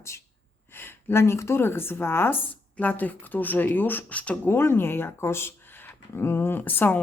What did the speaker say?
Dla niektórych z Was, dla tych, którzy już szczególnie jakoś są